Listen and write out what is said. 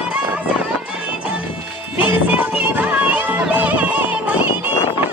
बिर्स्यौ कि मायाले।